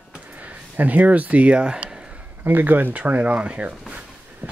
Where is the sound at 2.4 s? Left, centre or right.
Right.